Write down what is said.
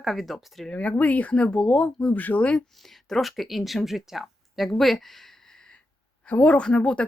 Від обстрілів. Якби їх не було, ми б жили трошки іншим життям. Якби ворог не був.